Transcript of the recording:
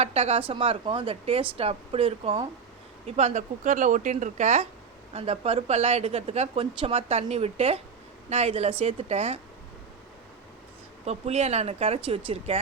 அட்டகாசமாக இருக்கும். அந்த டேஸ்ட் அப்படி இருக்கும். இப்போ அந்த குக்கரில் ஒட்டின்னு இருக்க அந்த பருப்பெல்லாம் எடுக்கிறதுக்காக கொஞ்சமாக தண்ணி விட்டு நான் இதில் சேர்த்துட்டேன். இப்போ புளியை நான் கரைச்சி வச்சுருக்கேன்.